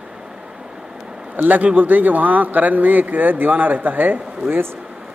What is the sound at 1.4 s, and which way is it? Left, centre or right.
A man's voice, right.